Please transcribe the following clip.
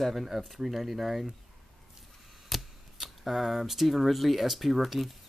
7 of 399. Stephen Ridley, SP rookie.